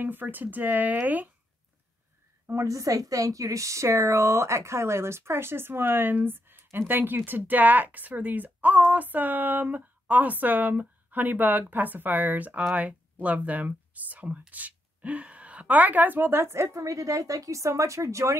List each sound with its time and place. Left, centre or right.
0.0 s speech: right
2.5 s a woman's voice: right
16.5 s a woman's voice: right